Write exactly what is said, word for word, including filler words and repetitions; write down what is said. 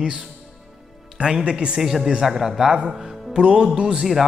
Isso, ainda que seja desagradável, produzirá.